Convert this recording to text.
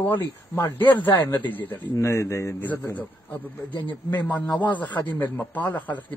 ما ډېر ځای نه دی لیدلی. نه دی، بالکل. یعنی مهمان نواز خلک، مېلمه پاله خلک دي.